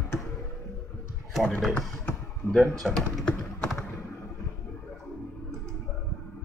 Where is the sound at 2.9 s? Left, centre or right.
Centre.